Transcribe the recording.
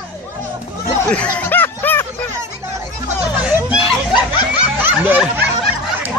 No.